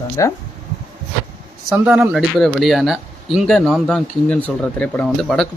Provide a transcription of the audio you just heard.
சந்தானம் நடிப்பில் வெளியான இங்கே நான் தான் கிங்குன்னு சொல்கிற திரைப்படம் வந்து வடக்கு.